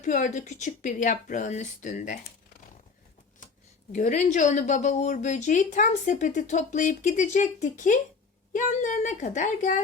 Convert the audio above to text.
Yapıyordu küçük bir yaprağın üstünde. Görünce onu baba Uğur Böceği tam sepeti toplayıp gidecekti ki yanlarına kadar geldi.